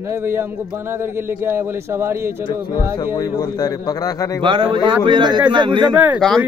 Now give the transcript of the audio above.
नहीं भैया, हमको बना करके लेके आया, बोले सवारी है चलो, मैं आ गया। वही बोलता है पकड़ा खाने। 12 बजे 1 बजे इतना नींद। काम।